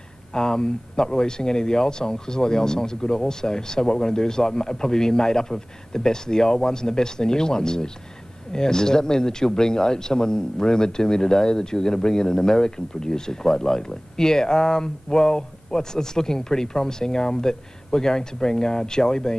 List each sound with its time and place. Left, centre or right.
0.3 s speech: centre